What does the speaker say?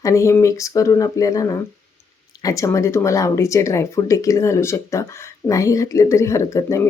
आणि हे मिक्स करून आपल्याला ना याच्यामध्ये तुम्हाला आवडीचे ड्रायफ्रूट देखील घालू शकता, नाही घातले तरी हरकत नाही. मी.